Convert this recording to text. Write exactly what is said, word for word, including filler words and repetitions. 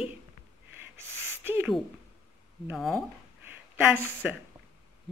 Stylo, non. Tasse.